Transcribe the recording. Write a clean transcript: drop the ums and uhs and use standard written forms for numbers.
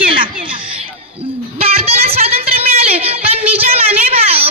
केला. भारताला स्वातंत्र्य मिळाले, पण निजामाने.